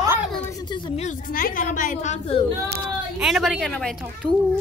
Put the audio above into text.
I'm gonna listen to some music because I ain't got nobody to talk to. Ain't nobody got nobody to talk to.